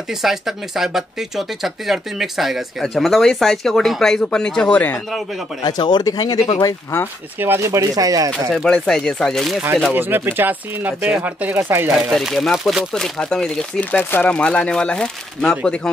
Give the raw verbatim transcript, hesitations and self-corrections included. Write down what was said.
बत्तीस साइज तक मिक्स आएगा, बत्तीस चौंतीस छत्तीस अड़तीस मिक्स आएगा इसके अंदर। अच्छा, मतलब वही साइज के अकॉर्डिंग हाँ प्राइस ऊपर नीचे हो हाँ, ये रहे हैं। पंद्रह रुपए का पड़ेगा। अच्छा, और दिखाएंगे दीपक ठीक है जी। भाई? हाँ, इसके बाद ये बड़ी ये देख, साइज आया है। अच्छा बड़े साइज ऐसा आ जाएंगे। इसके अलावा भी हाँ जी, इसमें अपने, पिचासी नब्बे अच्छा हर तरह का साइज आएगा। हर तरीके मैं आपको दोस्तों दिखाता हूँ। ये देखिए सील पैक सारा माल आने वाला है। मैं आपको ये देखिए। दिखाऊँ।